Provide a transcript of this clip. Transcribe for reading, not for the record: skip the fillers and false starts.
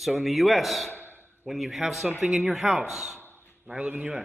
So in the U.S., when you have something in your house, and I live in the U.S.